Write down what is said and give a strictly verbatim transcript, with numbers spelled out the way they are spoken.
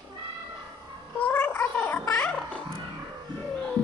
You want open open?